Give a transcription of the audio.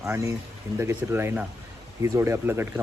आणि हिंदकेसरी रायना ही जोडी आपलं गट.